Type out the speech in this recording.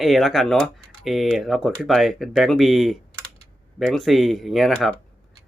A แล้วกันเนาะ A เรากดขึ้นไปเป็นแบงค์ B แบงค์ C อย่างเงี้ยนะครับ